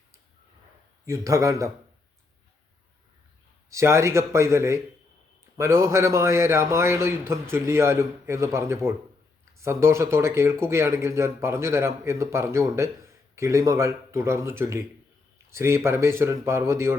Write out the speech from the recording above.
യുദ്ധകാണ്ഡം. ശാരിക പൈതലെ, മനോഹരമായ രാമായണ യുദ്ധം ചൊല്ലിയാലും എന്ന് പറഞ്ഞപ്പോൾ സന്തോഷത്തോടെ കേൾക്കുകയാണെങ്കിൽ ഞാൻ പറഞ്ഞു തരാം എന്ന് പറഞ്ഞുകൊണ്ട് കിളിമകൾ തുടർന്നു ചൊല്ലി. ശ്രീ പരമേശ്വരൻ പാർവതിയോട്.